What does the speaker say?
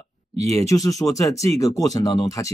也就是说，在这个过程当中，它其